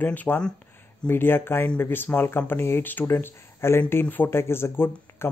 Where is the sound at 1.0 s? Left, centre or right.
Left.